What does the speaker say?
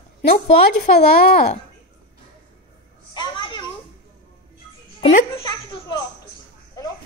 Não pode falar. É a Marilu. Como é? No chat dos mortos. Eu não.